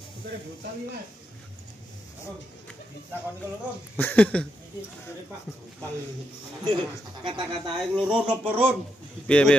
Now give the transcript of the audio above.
Supire brutal iki, Mas. Run, ditakoni kalau Run. Iki supire Pak brutal iki. Kata-katae lho Run apa Run? Piye piye?